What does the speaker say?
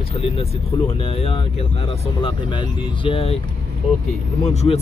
تخلي الناس يدخلوا هنايا، كيلقى راسو ملاقي مع اللي جاي. OK، المهم شوية.